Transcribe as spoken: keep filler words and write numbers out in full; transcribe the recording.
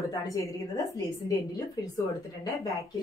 കൊടുത്താണ് ചെയ്തിരിക്കുന്നത്. സ്ലീവ്സിന്റെ എൻഡിലും ഫ്രിൽസ് കൊടുത്തിട്ടുണ്ട്. ബാക്കിൽ.